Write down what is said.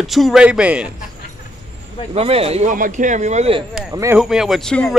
Two Ray-Bans. My man, you want my camera right there? My man hooked me up with two.